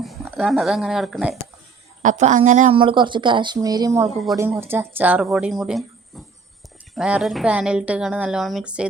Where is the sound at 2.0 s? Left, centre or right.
Right; by 4.0 s centre.